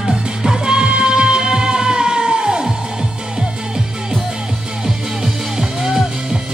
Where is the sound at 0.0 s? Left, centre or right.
Centre.